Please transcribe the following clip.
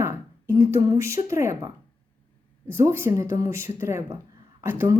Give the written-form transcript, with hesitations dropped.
І не тому, що треба. Зовсім не тому, що треба, а тому,